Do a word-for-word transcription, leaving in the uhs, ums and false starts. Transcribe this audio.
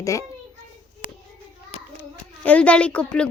ಇದೆ. ಎಲ್ದಳ್ಳಿ ಕೊಪ್ಪಲು.